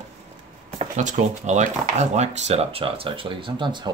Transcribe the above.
That's cool. I like setup charts actually. Sometimes help.